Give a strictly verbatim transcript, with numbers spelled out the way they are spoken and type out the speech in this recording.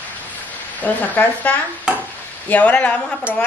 Entonces acá está. Y ahora la vamos a probar.